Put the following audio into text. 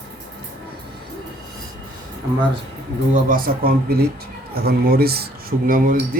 আমার ডোগা বাছা কমপ্লিট। এখন মরিচ, শুকনা মরিচ দিয়ে।